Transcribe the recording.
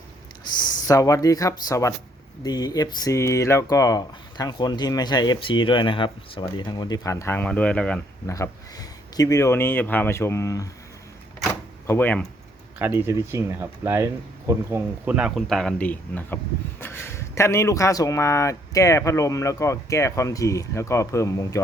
สวัสดีครับ สวัสดี FC แล้วก็ทั้งคนที่ไม่ใช่ FC ด้วยนะครับ สวัสดีทั้งคนที่ผ่านทางมาด้วยแล้วกันนะครับ คลิปวิดีโอนี้จะพามาชม Power Amp Class D Switching นะครับ หลายคนคงคุ้นหน้าคุ้นตากันดีนะครับ แท่นนี้ลูกค้าส่งมาแก้พัดลมแล้วก็แก้ความถี่แล้วก็เพิ่มวงจร